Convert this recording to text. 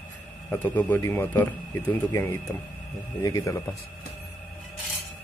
atau ke bodi motor. Itu untuk yang hitam. Ini kita lepas.